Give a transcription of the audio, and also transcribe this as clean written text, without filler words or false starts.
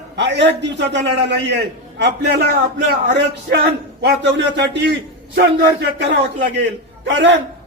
हा एक दिवसाचा लढा नाहीये. आपल्याला आपलं आरक्षण वाचवण्यासाठी संघर्ष करावाच लागेल, कारण.